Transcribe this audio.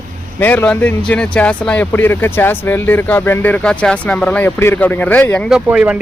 நேரில் வந்து இன்ஜினு சேஸ்லாம் எப்படி இருக்குது, சேஸ் வெல்டு இருக்கா, பெண்டு இருக்கா, சேஸ் நம்பரெல்லாம் எப்படி இருக்குது அப்படிங்கிறத எங்கே போய் வண்டி.